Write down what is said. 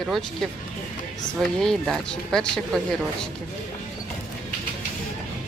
Огірочків своєї дачі, перших огірочків.